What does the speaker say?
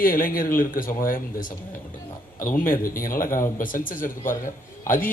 இளைஞர்கள் இருக்க சமுதாயம் இந்த சமுதாயம் மட்டும்தான். அது உண்மை. அது நீங்கள் நல்லா இப்போ சென்சஸ் எடுத்து பாருங்கள். அதிக.